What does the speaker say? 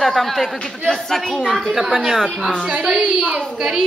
Да, там какие-то 30 секунд, это понятно. В Корее.